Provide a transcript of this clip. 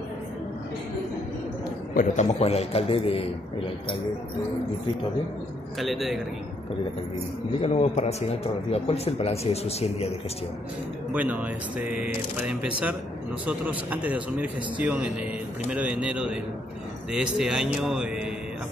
Bueno, estamos con el alcalde del distrito de Caleta de Carquín. Caleta de Carquín. Díganos para Señal Alternativa, ¿cuál es el balance de sus 100 días de gestión? Bueno, para empezar, nosotros antes de asumir gestión en el 1 de enero de este año,